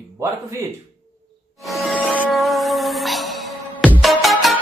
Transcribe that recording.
Bora pro vídeo!